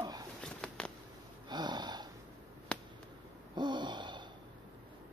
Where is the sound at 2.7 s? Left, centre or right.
Centre.